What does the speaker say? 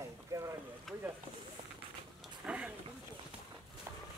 Camera নিয়ে কই যাচ্ছ?